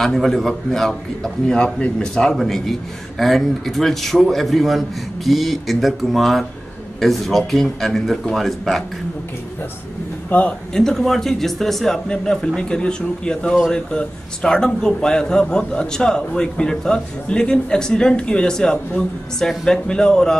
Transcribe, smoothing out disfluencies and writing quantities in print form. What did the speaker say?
आने वाले वक्त में आपकी अपने आप में एक मिसाल बनेगी and it will show everyone कि Inder Kumar is rocking and Inder Kumar is back. Okay, yes. Indra Kumar ji, जिस तरह से आपने अपना फिल्मी करियर शुरू किया था और एक स्टारडम को पाया था, बहुत अच्छा वो एक पीरियड था, लेकिन एक्सीडेंट की वजह से आपको सेटबैक मिला और।